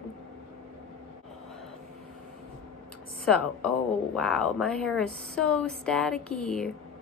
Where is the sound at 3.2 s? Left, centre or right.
Centre.